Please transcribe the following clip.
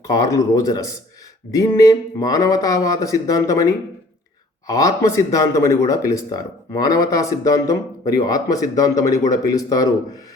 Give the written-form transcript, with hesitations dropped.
Curl Rogers. దీన్నే మానవతావాద సిద్ధాంతమని, ఆత్మ సిద్ధాంతం అని కూడా పిలుస్తారు. మానవతా సిద్ధాంతం మరియు ఆత్మ సిద్ధాంతం అని కూడా పిలుస్తారు.